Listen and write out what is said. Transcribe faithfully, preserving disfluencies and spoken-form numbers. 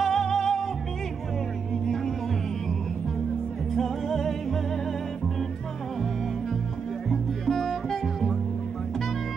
I'll be waiting time after time.